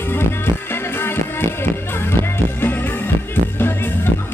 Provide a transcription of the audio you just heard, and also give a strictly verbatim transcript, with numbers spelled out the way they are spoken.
คนนั้นและทายใจนอนบ่ได้ให้รักกินสลิง